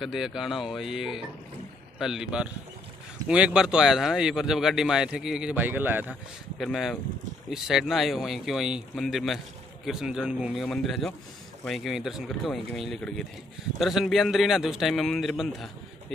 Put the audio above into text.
कदे आना हो ये पहली बार। वो एक बार तो आया था ना ये, पर जब गाड़ी में आए थे कि किसी भाई कल आया था, फिर मैं इस साइड ना आए, वहीं की वहीं मंदिर में कृष्ण जन्मभूमि का मंदिर है जो, वहीं की वहीं दर्शन करके वहीं की वहीं लेकर गए थे। दर्शन भी अंदर ही ना थे उस टाइम में, मंदिर बंद था।